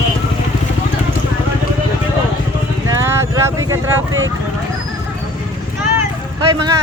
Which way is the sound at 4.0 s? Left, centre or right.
Right.